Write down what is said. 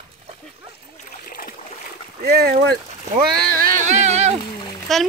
Yeah, what? Wow!